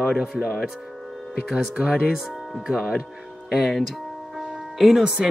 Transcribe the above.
Lord of Lords, because God is God. And innocent.